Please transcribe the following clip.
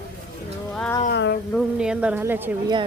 તો આ રૂમની અંદર હાલે છે.